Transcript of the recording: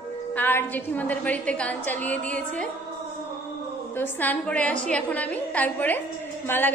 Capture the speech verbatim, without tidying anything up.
আর জেঠিমাদের বাড়িতে গান চালিয়ে দিয়েছে। তো স্নান করে আসি এখন আমি, তারপরে মালা।